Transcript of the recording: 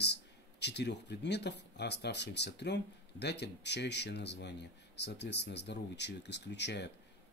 Из четырех предметов, а оставшимся трем дать обобщающее название. Соответственно, здоровый человек исключает.